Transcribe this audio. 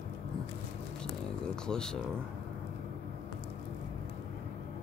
So go closer.